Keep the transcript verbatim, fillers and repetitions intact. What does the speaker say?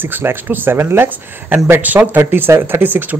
Six lakhs to seven lakhs and Betsol thirty-seven, thirty-six to.